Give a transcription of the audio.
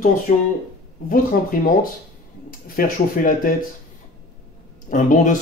Tension votre imprimante, faire chauffer la tête un bon 2